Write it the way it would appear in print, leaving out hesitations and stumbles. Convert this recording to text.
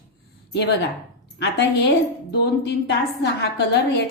हे बघा, आता हे 2-3 तास हा कलर.